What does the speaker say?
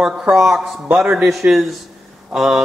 Crocks, butter dishes.